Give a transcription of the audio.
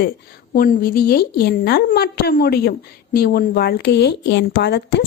உன் விதியை என்னால் மாற்ற முடியும். நீ உன் வாழ்க்கையை என் பாதத்தில்.